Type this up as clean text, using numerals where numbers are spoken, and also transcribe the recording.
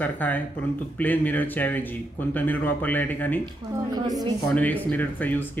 सारखा आहे, परंतु प्लेन मिररच्या ऐवजी कोणता मिरर वापरला या ठिकाणी? Convex मिररचा use.